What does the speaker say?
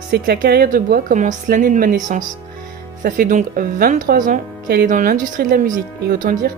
C'est que la carrière de BoA commence l'année de ma naissance. Ça fait donc 23 ans qu'elle est dans l'industrie de la musique, et autant dire